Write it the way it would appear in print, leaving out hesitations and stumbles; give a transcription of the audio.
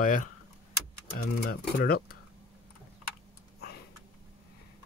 And pull it up.